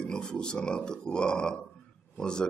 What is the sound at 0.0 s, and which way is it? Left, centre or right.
Speech, centre.